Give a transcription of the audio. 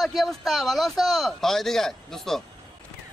কি অবস্থা, ভালো আছো? হ্যাঁ, এদিকে আয়, দোস্ত।